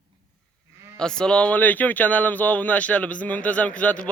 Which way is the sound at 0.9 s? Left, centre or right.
Centre.